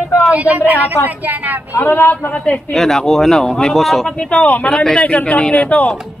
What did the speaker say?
Ito, ang genre, apat. Para lahat nakatesting. Ayan, nakuha na oh, ni boss oh. Apat nito. Marami tayo isang truck Pinatesting kanina. nito.